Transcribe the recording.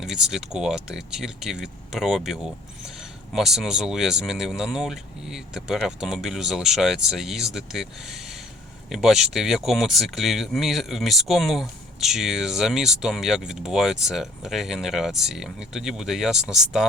Відслідкувати тільки від пробігу. Масляну золу я змінив на 0, і тепер автомобілю залишається їздити і бачити, в якому циклі, в міському чи за містом, як відбуваються регенерації. І тоді буде ясно стан.